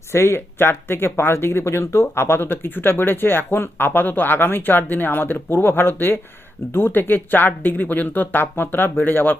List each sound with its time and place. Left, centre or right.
0.1 s speech: left